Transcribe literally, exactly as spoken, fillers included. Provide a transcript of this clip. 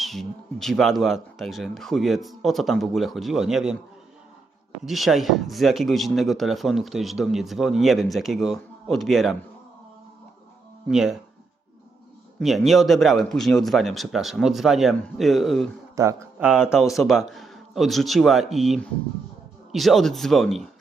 Dziwadła, także chuj wie, o co tam w ogóle chodziło, nie wiem. Dzisiaj z jakiegoś innego telefonu ktoś do mnie dzwoni, nie wiem z jakiego, odbieram. Nie. Nie, nie odebrałem, później odzwaniam, przepraszam. Odzwaniam, yy, yy, tak, a ta osoba odrzuciła i, i że oddzwoni.